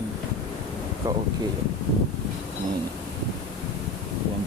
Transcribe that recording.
ก็โอเค นี่ ยัง